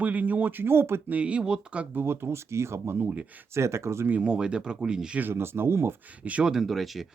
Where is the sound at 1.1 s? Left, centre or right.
Right.